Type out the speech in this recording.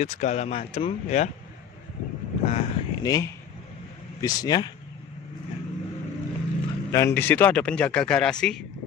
Segala macem ya. Nah, ini bisnya. Dan di situ ada penjaga garasi.